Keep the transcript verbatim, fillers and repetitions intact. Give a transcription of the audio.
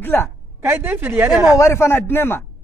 Dilan. K'a den fili yɛrɛ. E m'o wari fana di ne ma.